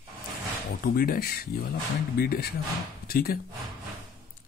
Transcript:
O to B dash, ये वाला point B dash है हमारा, ठीक है।